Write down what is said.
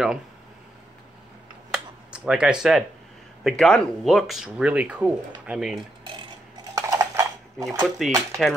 Like I said, the gun looks really cool. I mean, when you put the 10